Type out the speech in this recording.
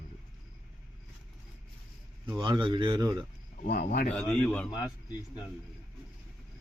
నువ్వు వాడు కాదు, వీడియో వాడు. వాడే. అది మాస్క్ తీసినాడు.